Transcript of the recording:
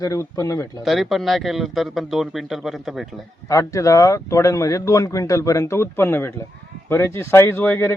तरी उत्पन्न भेटलं? तरी पण नाही केलं तर पण 2 क्विंटल पर्यंत भेटलंय. 8 ते 10 तोड्यांमध्ये 2 क्विंटल पर्यंत उत्पन्न भेटलं. बरं, याची साईज वगैरे?